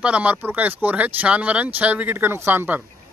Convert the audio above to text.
पर अमरपुर का स्कोर है 96 रन 6 विकेट के नुकसान पर।